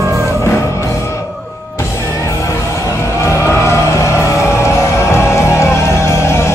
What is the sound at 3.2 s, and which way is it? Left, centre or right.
Vehicle, left.